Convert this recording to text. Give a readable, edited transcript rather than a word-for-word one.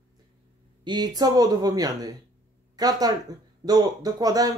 I co było do wymiany? Karta, dokładałem.